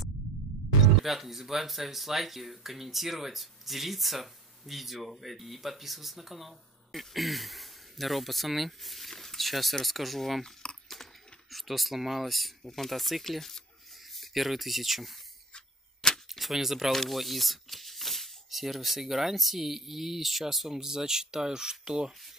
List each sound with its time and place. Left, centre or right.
1.0 s speech: centre
10.6 s chewing: left
11.5 s speech: centre
13.4 s speech: centre
14.1 s speech: centre
15.5 s a sound: centre
16.3 s speech: centre